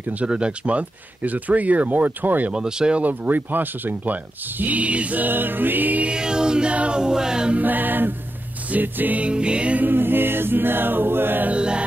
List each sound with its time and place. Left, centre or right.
0.0 s speech: right
2.5 s music: centre
3.0 s speech: right
6.0 s music: centre
7.5 s speech: right
9.3 s music: right
9.8 s choir: right
11.5 s music: centre